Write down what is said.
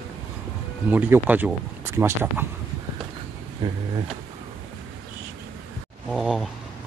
盛岡城着きました。ああ。